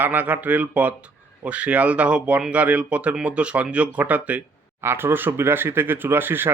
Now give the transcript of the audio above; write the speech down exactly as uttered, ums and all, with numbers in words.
রানাঘাট রেলপথ ও শিয়ালদাহ বনগাঁ রেলপথের মধ্যে সংযোগ ঘটাতে আঠেরোশো বিরাশি থেকে চুরাশি সালে।